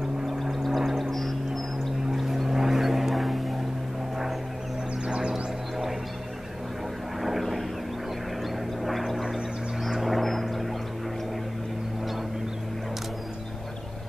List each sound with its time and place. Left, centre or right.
0.3 s vehicle: centre
5.0 s music: right
5.3 s a sound: centre
7.2 s vehicle: centre
8.8 s vehicle: centre
9.8 s a sound: centre